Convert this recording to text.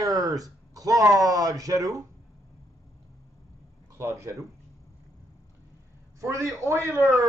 Claude Giroux. Claude Giroux. For the Oilers,